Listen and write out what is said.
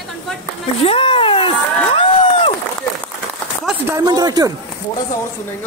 Convert करना। Yes! First diamond director. थोड़ा सा और सुनेंगे।